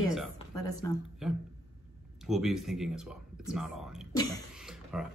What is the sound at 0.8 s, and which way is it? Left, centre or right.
Speech, centre.